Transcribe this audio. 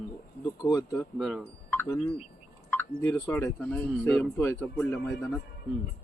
दुःख होतं. पण धीर सोडायचा नाही, संयम ठेवायचा पुढल्या मैदानात.